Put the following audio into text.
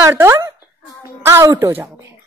और तुम आउट हो जाओगे।